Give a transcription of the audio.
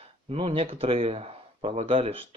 Ну, некоторые полагали, что